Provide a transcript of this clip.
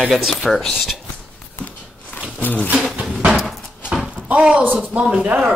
Nuggets first. Oh, since Mom and Dad are